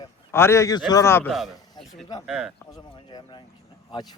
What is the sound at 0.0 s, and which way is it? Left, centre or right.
A man's voice, centre.